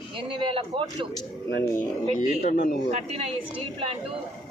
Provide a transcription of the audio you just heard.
ఎన్ని వేల కోట్లు నన్ను పెట్టి ఏంటన్నా నువ్వు? కట్టిన ఈ స్టీల్ ప్లాంటు.